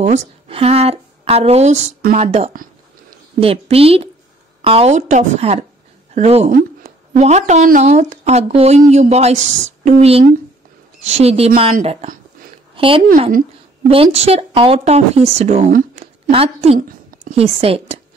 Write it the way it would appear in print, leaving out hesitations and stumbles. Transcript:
Hair aroused mother. They peered out of her room. "What on earth are going you boys doing?" she demanded. Herman ventured out of his room. "Nothing," he said.